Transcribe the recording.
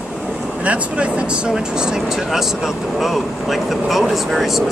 And that's what I think is so interesting to us about the boat. Like, the boat is very specific.